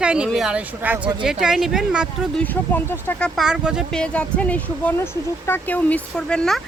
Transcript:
আচ্ছা, যেটাই নেবেন মাত্র 250 টাকা পার গজে পেয়ে যাচ্ছেন। এই সুবর্ণ সুযোগটা কেউ মিস করবেন না।